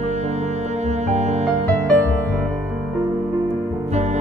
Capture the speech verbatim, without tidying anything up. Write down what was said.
(no speech)